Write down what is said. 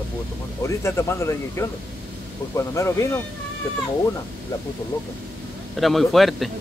Pudo tomar. Ahorita está tomando las inyecciones, porque cuando mero vino, se tomó una, la puso loca. Era muy fuerte.